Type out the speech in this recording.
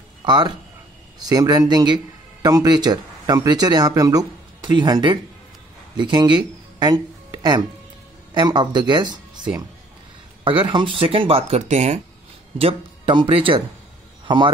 Are same रहने देंगे। Temperature यहाँ पे हम लोग 300 लिखेंगे and M of the gas same. अगर हम सेकंड बात करते हैं, जब टेम्परेचर हमारा